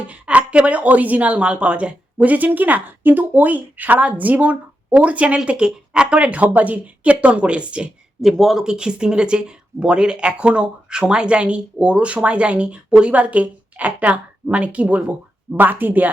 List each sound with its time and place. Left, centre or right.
0.1 s a woman's voice: right
8.2 s speech: centre
8.6 s speech: centre
15.5 s a woman's voice: right